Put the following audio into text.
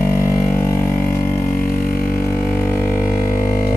(no speech)